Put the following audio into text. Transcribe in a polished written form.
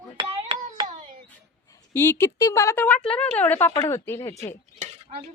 ही किती, मला तर वाटलं नव्हतं एवढे पापड होतील ह्याचे.